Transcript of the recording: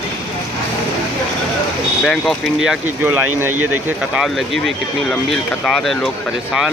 Bank of India की जो line है, ये देखिए कतार लगी हुई, कितनी लंबी कतार है, लोग परेशान।